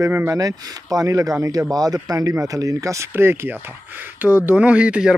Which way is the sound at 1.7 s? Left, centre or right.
Right.